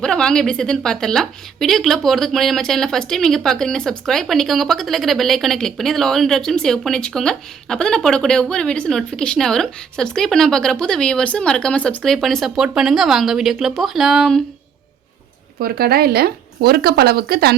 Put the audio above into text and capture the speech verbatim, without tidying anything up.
அப்புறம் வாங்க எப்படி செய்யுதுன்னு பார்த்துடலாம். வீடியோக்குள்ளே போகிறதுக்கு முன்னாடி நம்ம சேனலை ஃபஸ்ட் டைம் நீங்கள் பார்க்குறீங்கன்னா சப்ஸ்கிரைப் பண்ணிக்கோங்க. பக்கத்தில் இருக்கிற பெல் ஐக்கானை கிளிக் பண்ணி அதில் all option save பண்ணி வச்சுக்கோங்க. அப்போ தான் நான் போடக்கூடிய ஒவ்வொரு வீடியோஸும் நோட்டிஃபிகேஷனாக வரும். சப்ஸ்கிரைப் பண்ண பார்க்குற புது வியூவர்ஸும் மறக்காமல் சப்ஸ்கிரைப் பண்ணி சப்போர்ட் பண்ணுங்கள். வாங்க வீடியோக்குள்ளே போகலாம். இப்போ ஒரு கடாயில் ஒரு கப் அளவுக்கு தண்ணி.